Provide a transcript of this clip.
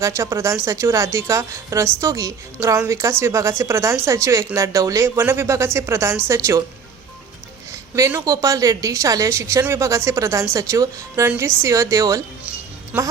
विभागाच्या प्रधान सचिव राधिका रस्तोगी, ग्रामविकास विभागाचे प्रधान सचिव एकनाथ डवले, वन विभागाचे प्रधान सचिव वेणुगोपाल रेड्डी, शालेय शिक्षण विभागाचे प्रधान सचिव रणजित सिंह देओल.